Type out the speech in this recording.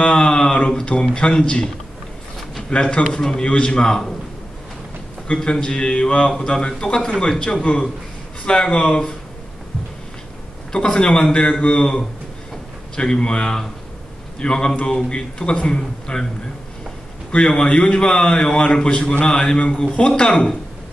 이오지마로부터 온 편지, Letter from 이오지마, 그 편지와 그 다음에 똑같은 거 있죠? 그 Flag of, 똑같은 영화인데 그 저기 뭐야, 영화 감독이 똑같은 사람인데요. 그 영화 이오지마 영화를 보시거나 아니면 그 호타루.